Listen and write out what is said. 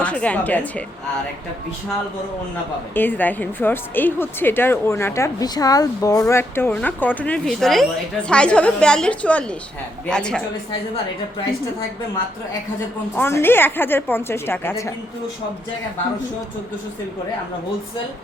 Guarantee আছে। আর একটা বিশাল বড় ওড়না পাবেন। এই যে দেখেন ভিউয়ার্স, এই হচ্ছে এটার ওড়নাটা, বিশাল বড় একটা ওড়না কটনের ভিতরে। সাইজ হবে 42-44। হ্যাঁ, 42-44 সাইজ হবে। আর এটা প্রাইসটা থাকবে মাত্র 1050। অনলি 1050 টাকা। আচ্ছা, কিন্তু সব জায়গায় 1200 1400 সেল করে, আমরা হোলসেল।